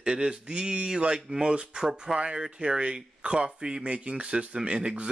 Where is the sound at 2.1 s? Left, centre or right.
Right.